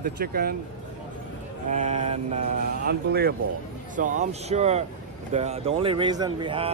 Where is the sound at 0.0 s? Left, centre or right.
Right.